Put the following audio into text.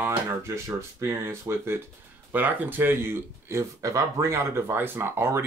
Or just your experience with it. But I can tell you, if I bring out a device and I already